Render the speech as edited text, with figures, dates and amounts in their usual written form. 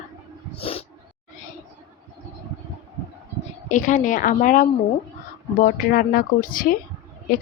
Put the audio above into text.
এখানে আমার আম্মু বট রান্না করছে।